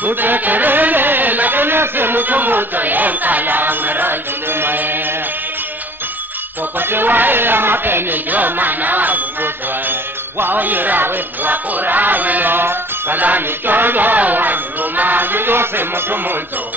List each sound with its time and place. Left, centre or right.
0.0 s music: right
6.8 s speech: right